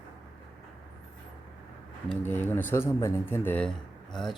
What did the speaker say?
이제 이거는 서산반 형태인데 아주.